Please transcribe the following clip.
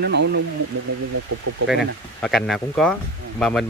Nó nổi một cục cục cục đây nè, và cành nào cũng có mà mình.